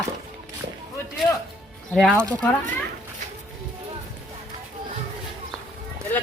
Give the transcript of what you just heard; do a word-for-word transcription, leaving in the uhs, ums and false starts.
અરે આવો તો ખરા. એટલે.